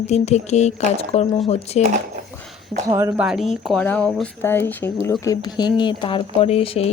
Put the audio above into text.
দিন থেকেই কাজকর্ম হচ্ছে। ঘর বাড়ি করা অবস্থায় সেগুলোকে ভেঙে তারপরে সেই।